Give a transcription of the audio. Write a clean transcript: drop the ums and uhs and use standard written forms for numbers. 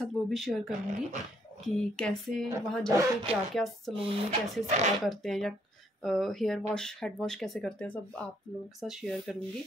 वो भी शेयर करूँगी कि कैसे वहाँ जाके क्या क्या सैलून में कैसे स्पा करते हैं या hair wash head wash कैसे करते हैं, सब आप लोगों के साथ शेयर करूँगी।